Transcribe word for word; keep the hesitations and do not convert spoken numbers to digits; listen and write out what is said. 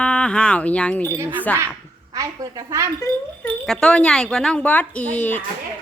ห้าวอีหยังนี่จะมันสาบ ไปเปิดกระซ้ำตึ้ง กระโตใหญ่กว่าน้องบอสอีก